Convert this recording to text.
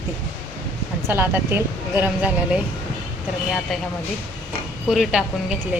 आणि चला, आता तेल गरम झालेलं आहे, तर मी आता ह्यामध्ये पुरी टाकून घेतले.